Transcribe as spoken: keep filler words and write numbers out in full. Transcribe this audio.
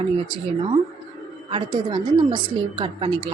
பண்ணி வச்சுக்கணும். அடுத்தது வந்து நம்ம ஸ்லீவ் கட் பண்ணிக்கலாம்.